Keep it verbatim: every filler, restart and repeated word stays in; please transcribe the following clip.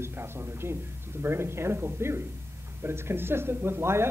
Pass on their genes. So it's a very mechanical theory, but it's consistent with Lyell.